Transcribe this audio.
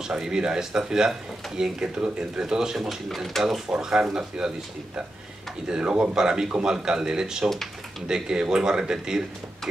A vivir a esta ciudad y en que entre todos hemos intentado forjar una ciudad distinta. Y desde luego para mí como alcalde el hecho de que, vuelvo a repetir,